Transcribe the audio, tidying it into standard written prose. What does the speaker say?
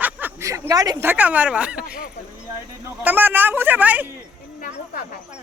ગાડી ધક્કા મારવા. તમારું નામ શું છે ભાઈ?